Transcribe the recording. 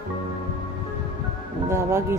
गावागी।